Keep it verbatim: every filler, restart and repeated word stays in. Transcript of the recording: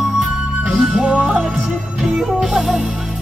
颠簸一场梦。